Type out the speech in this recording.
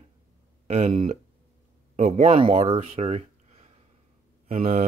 and warm water, sorry, and